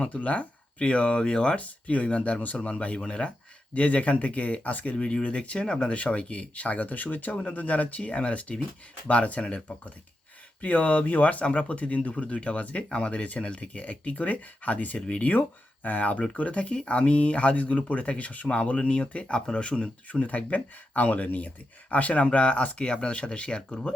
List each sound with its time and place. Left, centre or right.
0.1 s speech: left
1.5 s speech: left
4.9 s speech: left
10.6 s speech: left